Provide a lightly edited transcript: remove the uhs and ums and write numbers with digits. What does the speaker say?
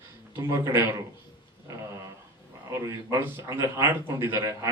ತುಂಬ ಕಡೆ ಅವರು ಅಂದರೆ ಹಾಡ್ಕೊಂಡಿದ್ದಾರೆ.